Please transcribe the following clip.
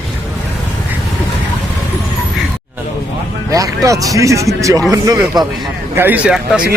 একটা ছি, জঘন্য ব্যাপার গাইস, একটা।